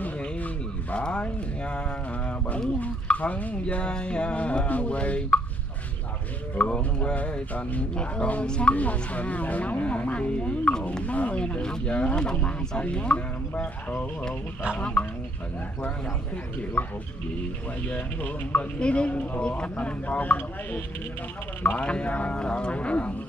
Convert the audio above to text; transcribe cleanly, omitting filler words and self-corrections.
Nhị bái bình thân giai quê thượng quê thành. Trời ơi, sáng lo xào nấu không ai nhớ, mấy người đàn ông nhớ, đàn bà sao nhớ. Nam bát tổ hữu tạ mạng thần quan thiết chịu phục vị qua giang hương linh. Đi đi đi cầm thanh phong lại đạo.